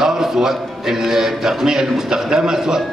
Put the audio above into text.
سواء التقنية المستخدمة، سواء.